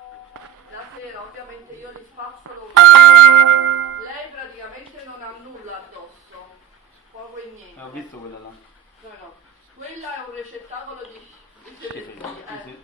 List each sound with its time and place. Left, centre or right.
2.7 s music: right